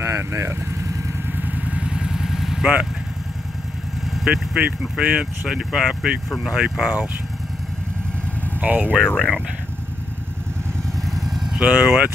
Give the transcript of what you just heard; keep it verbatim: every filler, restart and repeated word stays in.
That. But fifty feet from the fence, seventy-five feet from the hay piles, all the way around. So that's